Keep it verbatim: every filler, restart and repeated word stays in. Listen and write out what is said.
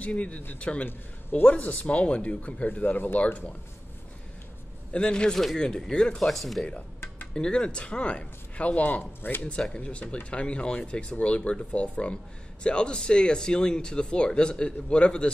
You need to determine, well, what does a small one do compared to that of a large one? And then here's what you're gonna do. You're gonna collect some data, and you're gonna time how long, right, in seconds. You're simply timing how long it takes the whirlybird to fall from, say, I'll just say a ceiling to the floor. It doesn't, whatever the